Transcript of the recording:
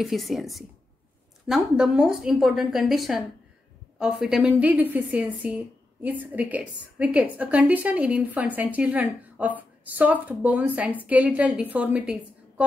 Deficiency. Now, the most important condition of vitamin D deficiency is rickets. Rickets, a condition in infants and children of soft bones and skeletal deformities.